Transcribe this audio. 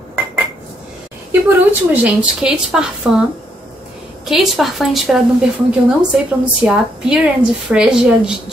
E por último, gente, Kate Parfum. Kate Parfum é inspirado num perfume que eu não sei pronunciar, Pear and Freesia.